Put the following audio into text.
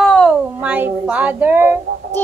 My father.